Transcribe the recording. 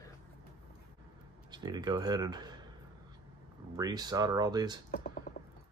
Just need to go ahead and re-solder all these.